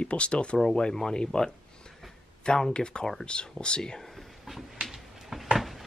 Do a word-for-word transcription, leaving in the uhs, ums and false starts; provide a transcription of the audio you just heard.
People still throw away money, but found gift cards. We'll see.